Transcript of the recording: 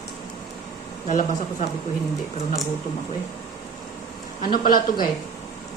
Lalabas ako, sabi ko hindi, pero nagutom ako eh. Ano pala to, guys?